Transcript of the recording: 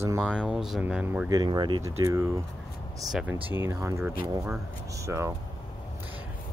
Miles, and then we're getting ready to do 1,700 more. So.